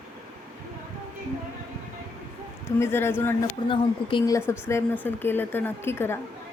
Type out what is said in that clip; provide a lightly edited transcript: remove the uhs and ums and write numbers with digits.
तुम्ही जर अजून अन्नपूर्णा होम कुकिंगला सबस्क्राईब नसेल केलं तर नक्की करा.